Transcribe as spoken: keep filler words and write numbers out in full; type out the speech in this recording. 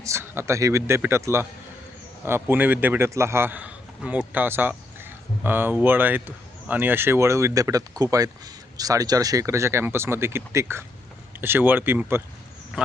आता हे विद्यापीठातला, पुणे विद्यापीठातला हा मोठा असा वड आहेत आणि असे वड विद्यापीठात खूप आहेत. साडेचारशे एकराच्या कॅम्पसमध्ये कित्येक असे वड पिंपळ.